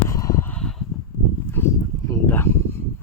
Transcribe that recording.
Да.